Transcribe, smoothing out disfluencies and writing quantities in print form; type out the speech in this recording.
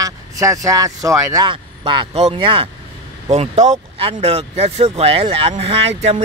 Xa xa xoài ra bà con nha. Còn tốt ăn được cho sức khỏe là ăn 200.